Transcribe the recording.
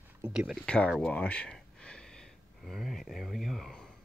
Give it a car wash. Alright, there we go.